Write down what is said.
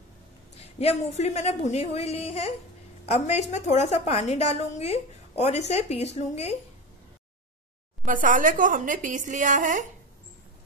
यह मूंगफली मैंने भुनी हुई ली है। अब मैं इसमें थोड़ा सा पानी डालूंगी और इसे पीस लूंगी। मसाले को हमने पीस लिया है।